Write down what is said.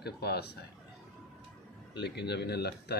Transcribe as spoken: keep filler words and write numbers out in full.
के पास आएंगे। लेकिन जब इन्हें लगता है।